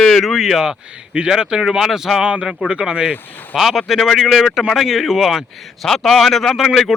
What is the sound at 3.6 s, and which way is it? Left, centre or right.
Speech, centre.